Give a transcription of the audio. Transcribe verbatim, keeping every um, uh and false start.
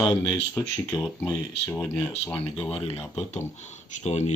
Источники, вот мы сегодня с вами говорили об этом, что они